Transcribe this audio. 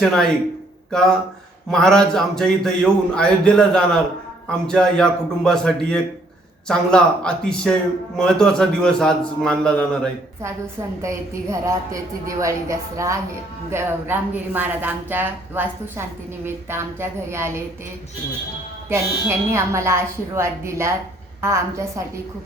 आहे का महाराज आमच्या इथं येऊन अयोध्येला जाणार. आमच्या या कुटुंबासाठी एक चांगला अतिशय महत्त्वाचा दिवस आज मानला जाणार आहे. साधू संत येती घरात, येती दिवाळी दसरा. हे रामगिरी महाराज आमच्या वास्तुशांतीनिमित्त आमच्या घरी आले. ते त्यांनी आम्हाला आशीर्वाद दिला. हा आमच्यासाठी खूप.